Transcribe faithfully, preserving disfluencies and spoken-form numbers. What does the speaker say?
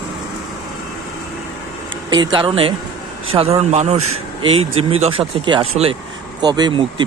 এর কারণে সাধারণ মানুষ এই জিম্মি দশা থেকে আসলে কবে মুক্তি।